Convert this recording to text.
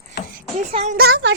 Bir tane daha var.